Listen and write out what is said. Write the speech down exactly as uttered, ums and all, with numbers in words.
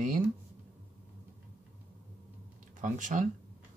Main function.